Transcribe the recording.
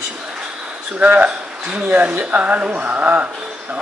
ရှိပါတယ်။ ဆိုတော့ ဒီနေရာတွေအားလုံးဟာနော်။